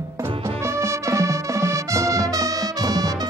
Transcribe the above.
(no speech)